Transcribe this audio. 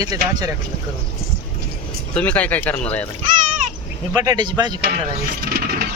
घेतले तर आचार्याकडनं करून. तुम्ही काय काय करणार आहे आता? मी बटाट्याची भाजी करणार आहे.